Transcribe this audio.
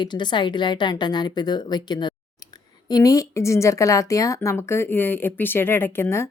ഗേറ്റിന്റെ സൈഡിലായിട്ടാണ് കേട്ടോ ഞാനിപ്പോൾ ഇത് വെക്കുന്നത്. ഇനി ജിഞ്ചർ കലാത്തിയ നമുക്ക് എപ്പിഷയുടെ ഇടയ്ക്കുന്ന്.